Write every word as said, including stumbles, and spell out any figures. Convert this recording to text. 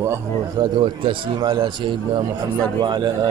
وأفضل الصلاة والتسليم على سيدنا محمد وعلى.